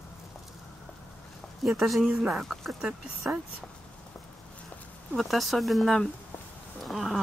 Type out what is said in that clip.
Я даже не знаю, как это описать. Вот особенно.